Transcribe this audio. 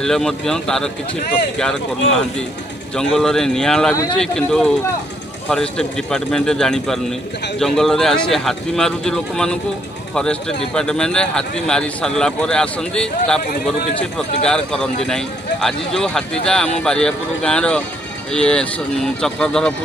ହେଲେ ମଧ୍ୟ ତାର କିଛି ପ୍ରତିକାର କରୁନାହାନ୍ତି। ଜଙ୍ଗଲରେ ନିଆଁ ଲାଗୁଛି, କିନ୍ତୁ ଫରେଷ୍ଟ ଡିପାର୍ଟମେଣ୍ଟ ଜାଣିପାରୁନି। ଜଙ୍ଗଲରେ ଆସି ହାତୀ ମାରୁଛି ଲୋକମାନଙ୍କୁ। ଫରେଷ୍ଟ ଡିପାର୍ଟମେଣ୍ଟ ହାତୀ ମାରି ସାରିଲା ପରେ ଆସନ୍ତି, ତା ପୂର୍ବରୁ କିଛି ପ୍ରତିକାର କରନ୍ତି ନାହିଁ। ଆଜି ଯେଉଁ ହାତୀଟା ଆମ ବାରିଆପୁର ଗାଁର ଇଏ ଚକ୍ରଧରପୁର।